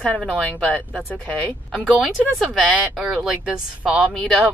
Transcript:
Kind of annoying, but that's okay. I'm going to this event or like this pho meetup.